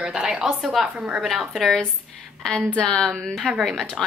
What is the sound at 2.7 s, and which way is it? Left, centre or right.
Speech, centre.